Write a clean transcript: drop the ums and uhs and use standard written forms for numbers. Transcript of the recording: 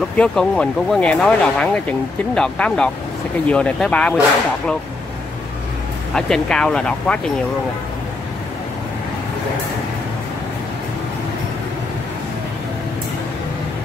Lúc trước mình cũng có nghe nói là khoảng cái chừng 9 đọt 8 đọt, cái dừa này tới 38 đọt luôn. Ở trên cao là đọt quá trời nhiều luôn rồi.